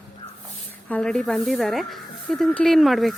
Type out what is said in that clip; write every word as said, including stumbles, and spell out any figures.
Already ಬಂದಿದ್ದಾರೆ, ಇದನ್ನು clean ಮಾಡಬೇಕು.